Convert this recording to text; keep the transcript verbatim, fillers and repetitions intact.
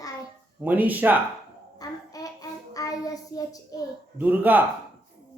I. Manisha. M A N I S H A. Durga.